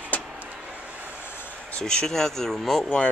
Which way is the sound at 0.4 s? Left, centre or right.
Right.